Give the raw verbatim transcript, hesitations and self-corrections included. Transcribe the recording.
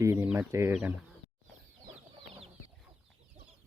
นี่มาเจอกัน